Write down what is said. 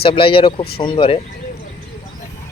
স্টেবিলাইজারও খুব সুন্দর।